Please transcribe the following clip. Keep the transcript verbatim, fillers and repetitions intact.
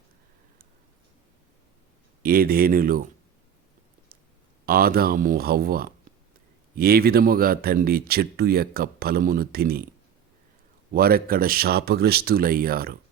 ఏదేనులో ఆదాము హవ్వ ఏ విధముగా తండ్రి చెట్టు యొక్క ఫలమును తిని వారక్కడ శాపగ్రస్తులయ్యారు.